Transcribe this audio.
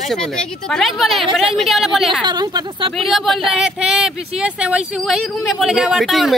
परवेज बोले, परवेज मीडिया वाला बोले हैं, वीडियो बोल रहे थे, बीसीएस से वही रूम में बोले जाए।